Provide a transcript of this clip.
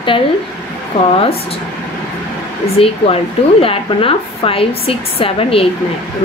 Total cost is equal to, இதை add பண்ணால் 56789.